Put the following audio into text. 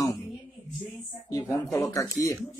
E vamos colocar aqui.